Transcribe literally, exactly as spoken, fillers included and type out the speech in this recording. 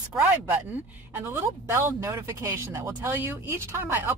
Subscribe button and the little bell notification that will tell you each time I upload.